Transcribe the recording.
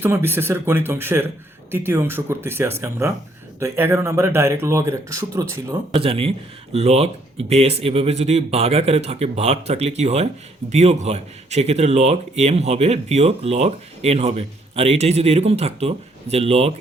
তোমার বিসিএসের গণিত অংশের তৃতীয় অংশ করতেছি আজকে আমরা। তো 11 নম্বরে ডাইরেক্ট লগের একটা সূত্র ছিল, জানি লগ বেস এভাবে যদি ভাগ আকারে থাকে, ভাগ থাকলে কি হয়, বিয়োগ হয়। সেক্ষেত্রে লগ এম হবে বিয়োগ লগ এন হবে। আর এইটাই যদি এরকম থাকতো যে লগ